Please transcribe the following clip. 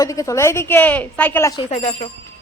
ওইদিকে চলো, এইদিকে সাইকেল আসে, এই সাইডে আসো।